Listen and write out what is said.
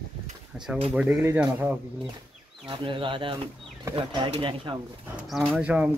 अच्छा, वो बर्थडे के लिए जाना था आपके लिए। आपने कहा था हम ठहर के जाएंगे शाम को। हाँ, शाम।